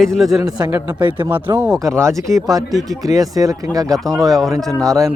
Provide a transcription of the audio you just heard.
విలేజ్లో జరిగిన సంఘటనపై అయితే మాత్రం ఒక రాజకీయ పార్టీకి క్రియాశీలకంగా గతంలో వ్యవహరించిన నారాయణ.